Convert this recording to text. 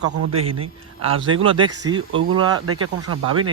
কখনো দেখিনি, আর যেগুলো দেখছি ওইগুলো দেখে কোনো সময় ভাবি নাই।